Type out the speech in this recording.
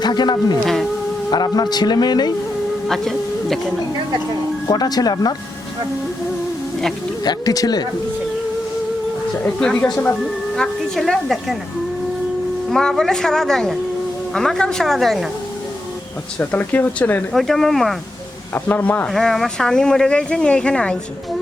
থাকেন আপনি? হ্যাঁ। আর আপনার ছেলে মেয়ে নেই? আছে, দেখে না। কটা ছেলে আপনার? একটি। একটি ছেলে। আচ্ছা, একটু এদিকে আসেন আপনি। একটি ছেলে দেখে না, মা বলে সারা দেয় না, আমাকেও সারা দেয় না। আচ্ছা, তাহলে কে হচ্ছেন ওইটা আমার মা। আপনার মা? হ্যাঁ, আমার স্বামী মরে গেছে, নিয়ে এখানে আইছি।